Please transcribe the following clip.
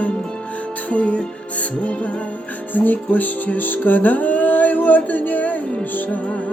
Twoje słowa, znikła ścieżka najładniejsza.